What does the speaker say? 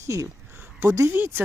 Подивіться.